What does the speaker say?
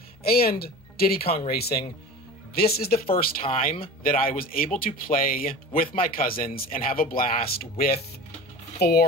And Diddy Kong Racing. This is the first time that I was able to play with my cousins and have a blast with 4.